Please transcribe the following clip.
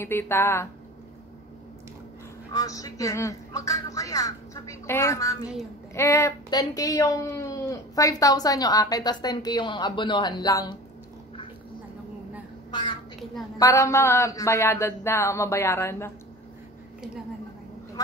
Tita. Oh, sige. Magkano kaya? Sabihin ko kay mami. Ngayon. Eh, 10K yung 5,000 yung akin, tas 10K yung abonohan lang. Ikaw na lang muna. Parang Kailangan Para mabayadad na, mabayaran na. Kailangan na ngayon.